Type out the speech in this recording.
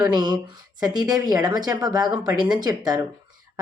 సతీదేవి ఎడమ చెంప భాగం పడిందని చెప్తారు.